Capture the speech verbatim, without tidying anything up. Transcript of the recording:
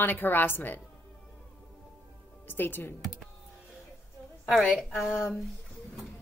Harassment. Stay tuned. All right. Um.